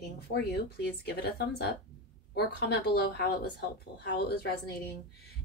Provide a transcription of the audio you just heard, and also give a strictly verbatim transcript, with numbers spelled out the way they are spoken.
For you, please give it a thumbs up or comment below how it was helpful, how it was resonating.